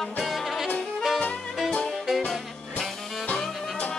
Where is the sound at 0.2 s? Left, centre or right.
Centre.